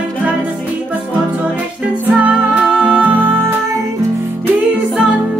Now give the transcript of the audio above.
Kleines Liebeswort zur rechten Zeit. Die Sonne.